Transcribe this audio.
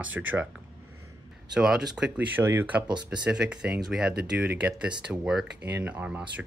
Monster truck. So I'll just quickly show you a couple specific things we had to do to get this to work in our monster